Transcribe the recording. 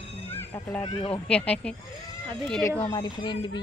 टकला भी हो गया है। अभी ये देखो हमारी फ्रेंड भी।